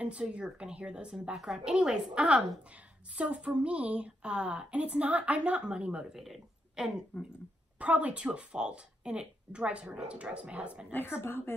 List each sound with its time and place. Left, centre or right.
0.0 s speech: right
1.3 s a woman's voice: centre
2.7 s speech: right
6.1 s speech: centre
6.8 s a woman's voice: centre
7.8 s speech: right
10.9 s a woman's voice: left